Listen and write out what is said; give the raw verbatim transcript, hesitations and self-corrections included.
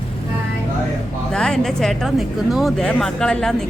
ഇതാ എന്റെ ചേട്ടൻ നിൽക്കുന്നു. ദേ മക്കളെല്ലാം.